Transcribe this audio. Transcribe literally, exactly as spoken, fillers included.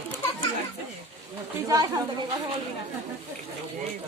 তুই যা এখান থেকে, কথা বলবি না।